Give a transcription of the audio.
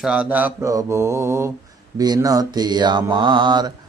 সদা প্রভু বিনতি আমার।